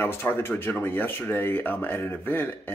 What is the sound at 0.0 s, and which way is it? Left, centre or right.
A man's voice, left.